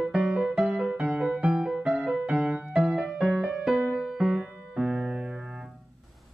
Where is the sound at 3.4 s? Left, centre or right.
Centre.